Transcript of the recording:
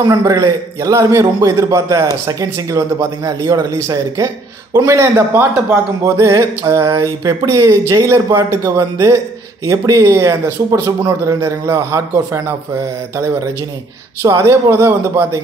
நண்பர்களே, எல்லாருமே ரொம்ப எதிர்பார்த்த செகண்ட் சிங்கிள் வந்து பார்த்தீங்கன்னா லியோட ரிலீஸ் ஆயிருக்கு. உண்மையிலே இந்த பாட்டை பார்க்கும்போது இப்போ எப்படி ஜெயிலர் பாட்டுக்கு வந்து எப்படி அந்த சூப்பர் சூப்பர்னு ஒருத்தர் இருந்தாருங்களோ, hard core fan of தலைவர் ரஜினி. ஸோ அதே போல் தான் வந்து பார்த்தீங்கன்னா.